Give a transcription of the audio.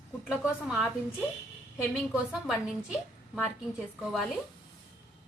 కుట్ల కోసం half inch, hemming కోసం 1 ఇంచి marking చేసుకోవాలి.